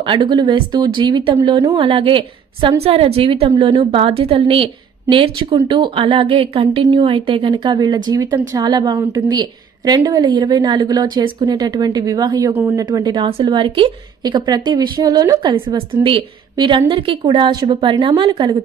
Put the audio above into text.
అడుగులు వేస్తూ జీవితంలోనూ అలాగే సంసార జీవితంలోనూ బాధ్యతల్ని నేర్చుకుంటూ అలాగే కంటిన్యూ అయితే గనక వీళ్ళ జీవితం చాలా బాగుంటుంది. 2024లో చేసుకునేటటువంటి వివాహ యోగం ఉన్నటువంటి రాసుల వారికి ఇక ప్రతి విషయంలోనూ కలిసి వస్తుంది. వీరందరికీ కూడా శుభ పరిణామాలు కలుగుతాయి.